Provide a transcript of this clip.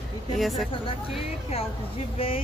E essa daqui, que é alto de